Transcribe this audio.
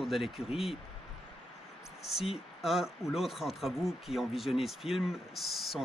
De l'écurie. Si un ou l'autre d'entre vous qui ont visionné ce film sont